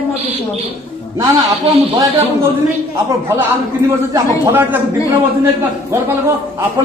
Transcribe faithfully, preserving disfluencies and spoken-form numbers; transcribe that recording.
ନା ନା, ଆପଣ, ମୁଁ ଦୟାକରି ଆପଣଙ୍କୁ କହୁଥିଲି, ଆପଣ ଭଲ, ଆଉ ତିନି ବର୍ଷ ଅଛି, ଆପଣ ଭଲ ବିପ୍ଳବ ଅଛନ୍ତି ଘରପାଲକ ଆପଣ।